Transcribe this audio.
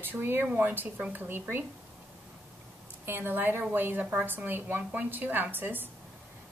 2-year warranty from Colibri, and the lighter weighs approximately 1.2 ounces.